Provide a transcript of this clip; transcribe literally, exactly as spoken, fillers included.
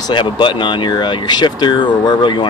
Have a button on your, uh, your shifter or wherever you want.